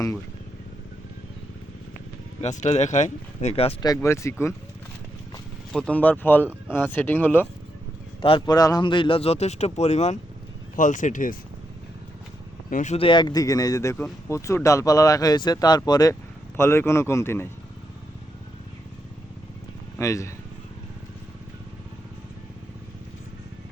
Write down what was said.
আঙ্গুর গাছটা দেখায়, এই গাছটা একবারে চিকুন। প্রথমবার ফল সেটিং হলো, তারপরে আলহামদুলিল্লাহ যথেষ্ট পরিমাণ ফল সেট হয়েছে। এবং শুধু একদিকে নেই, যে দেখুন প্রচুর ডালপালা রাখা হয়েছে, তারপরে ফলের কোনো কমতি নেই। এই যে।